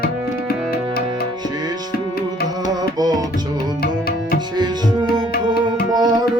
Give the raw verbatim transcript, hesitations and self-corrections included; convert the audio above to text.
সে সুধা বচন, সে সুখ।